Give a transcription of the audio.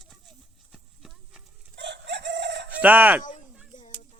Start.